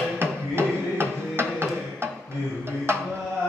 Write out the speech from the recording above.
ಕೀರ್ತಿ.